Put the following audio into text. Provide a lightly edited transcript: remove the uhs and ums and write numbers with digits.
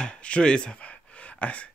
Schön ist aber.